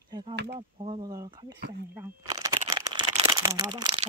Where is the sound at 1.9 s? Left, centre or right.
Centre.